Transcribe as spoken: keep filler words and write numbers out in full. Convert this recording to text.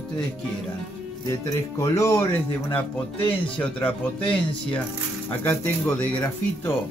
Ustedes quieran. De tres colores, de una potencia, otra potencia. Acá tengo de grafito.